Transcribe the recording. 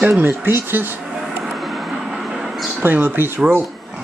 There's Miss Peaches playing with a piece of rope.